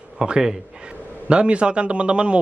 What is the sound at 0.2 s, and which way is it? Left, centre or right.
A man's voice, centre.